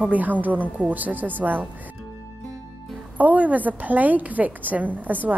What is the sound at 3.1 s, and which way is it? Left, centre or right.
A woman's voice, right.